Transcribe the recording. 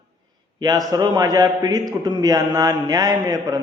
या सर्व माझ्या पीडित कुटुंबियांना न्याय मिळेपर्यंत.